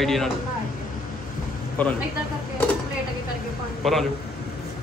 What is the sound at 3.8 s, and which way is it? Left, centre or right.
Speech, centre.